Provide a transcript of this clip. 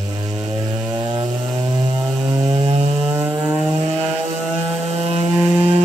(no speech)